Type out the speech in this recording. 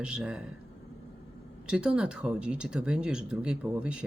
Że czy to nadchodzi, czy to będzie już w drugiej połowie sierpnia.